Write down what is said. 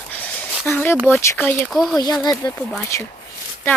Грибочка, якого я ледве побачив.